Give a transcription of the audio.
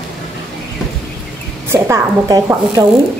Sẽ tạo một cái khoảng trống.